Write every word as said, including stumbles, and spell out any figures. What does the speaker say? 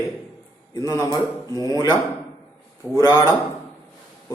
ഇന്ന് നമ്മൾ മൂലം, പൂരാടം.